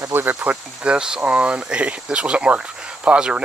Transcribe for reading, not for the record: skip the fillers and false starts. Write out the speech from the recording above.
I believe I put this on a, this wasn't marked positive or